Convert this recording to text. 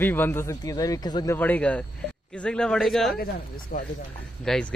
भी बंद हो सकती है सर, खिसकना पड़ेगा, खिसकना पड़ेगा। आगे जाना, इसको आगे जाना। गाइस।